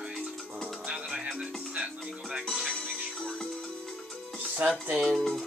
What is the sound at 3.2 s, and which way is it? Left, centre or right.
Music, centre.